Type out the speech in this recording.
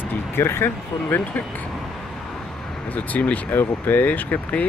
Die Kirche von Windhoek, also ziemlich europäisch geprägt.